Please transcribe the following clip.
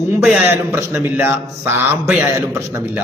സൂംബയായാലും പ്രശ്നമില്ല, സാമ്പയായാലും പ്രശ്നമില്ല.